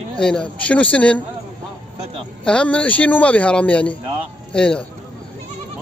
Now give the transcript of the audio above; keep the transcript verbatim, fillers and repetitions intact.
اي نعم. شنو سنهن؟ اهم شيء انه ما بها رم يعني. لا. اي نعم.